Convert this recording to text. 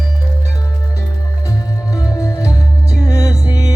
ชื่อเสี